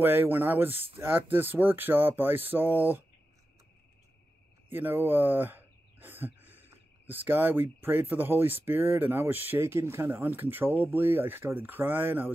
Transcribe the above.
When I was at this workshop, I saw, you know, this guy, we prayed for the Holy Spirit, and I was shaking kind of uncontrollably. I started crying. I